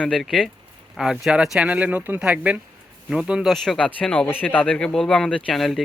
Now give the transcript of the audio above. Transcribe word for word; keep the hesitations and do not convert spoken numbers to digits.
আপনাদেরকে। আর যারা চ্যানেলে নতুন থাকবেন, নতুন দর্শক আছেন, অবশ্যই তাদেরকে বলবো আমাদের চ্যানেলটি।